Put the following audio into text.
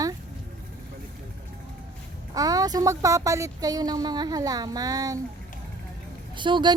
Ah, so magpapalit kayo ng mga halaman. So,